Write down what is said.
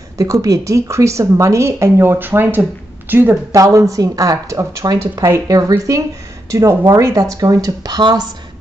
There could be a decrease of money and you're trying to do the balancing act of trying to pay everything. Do not worry, that's going to pass.